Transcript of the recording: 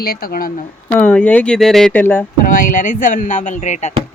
ಇಲ್ಲೇ ತಗೊಳೋದು ನಾವು. ಹಾಂ, ಹೇಗಿದೆ ರೇಟ್ ಎಲ್ಲ? ಪರವಾಗಿಲ್ಲ, ರೀಸನಬಲ್ ರೇಟ್ ಆಗ್ತದೆ.